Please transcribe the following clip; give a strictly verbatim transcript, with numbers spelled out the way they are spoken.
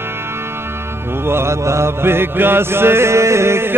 वादा बेकसे।